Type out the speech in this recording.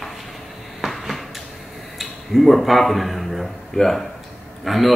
You more popping than him, bro. Yeah. I know.